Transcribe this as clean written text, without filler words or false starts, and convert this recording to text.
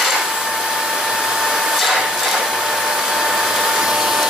(no speech)